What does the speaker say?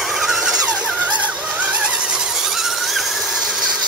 (no speech)